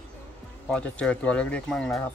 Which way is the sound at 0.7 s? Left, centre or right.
Centre.